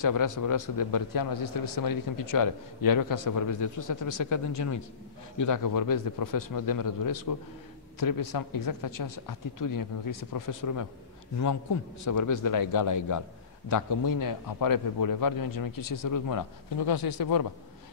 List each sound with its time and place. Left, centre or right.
0.0 s a man's voice: left
12.0 s a man's voice: left